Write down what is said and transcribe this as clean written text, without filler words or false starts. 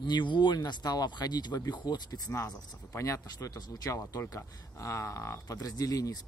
Невольно стала входить в обиход спецназовцев. И понятно, что это звучало только в подразделении.